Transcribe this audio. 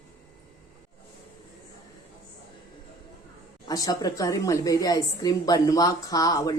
अशा प्रकारे mulberry ice cream बनवा, खा. आवडली.